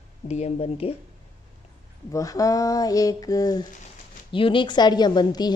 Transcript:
DM बन के। वहाँ एक यूनिक साड़ियाँ बनती हैं।